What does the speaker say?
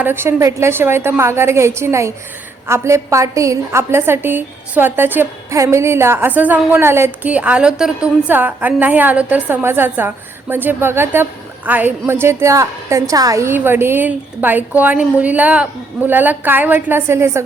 आरक्षण भेटल्याशिवाय तर माघार घ्यायची नाही. आपले पाटील आपल्यासाठी स्वतःच्या फॅमिलीला असं सांगून आलेत की आलो तर तुमचा आणि नाही आलो तर समाजाचा. म्हणजे बघा, त्या आई म्हणजे त्या त्यांच्या आई, वडील, बायको आणि मुलाला काय वाटलं असेल हे सगळं.